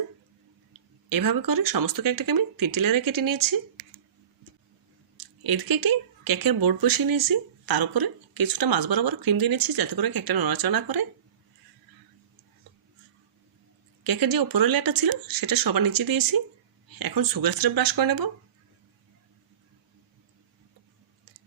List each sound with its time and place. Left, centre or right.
1.1 s speech: right
5.1 s speech: right
14.0 s speech: right